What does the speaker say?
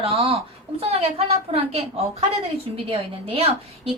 엄청나게 컬러풀한 카드들이 준비되어 있는데요. 이